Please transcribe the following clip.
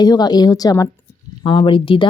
হোক, এই হচ্ছে আমার মামা বাড়ির দিদা।